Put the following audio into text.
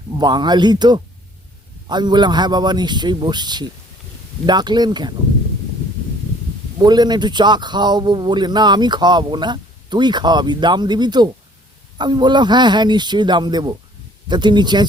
বাঙালি তো। আমি বললাম, হ্যাঁ বাবা নিশ্চয়ই বসছি। ডাকলেন কেন? বললেন একটু চা খাওয়াবো বলে। না আমি খাওয়াবো না, তুই খাওয়াবি, দাম দিবি তো? আমি বললাম হ্যাঁ হ্যাঁ নিশ্চয়ই দাম দেবো। তা তিনি